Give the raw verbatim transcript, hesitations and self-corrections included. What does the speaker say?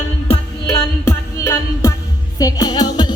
ปัดลันปัดลันปัดเสียงแอวมัน